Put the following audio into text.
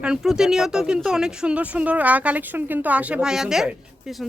কারণ প্রতিনিয়ত কিন্তু অনেক সুন্দর সুন্দর কালেকশন কিন্তু আসে ভাইয়াদের। পিছন।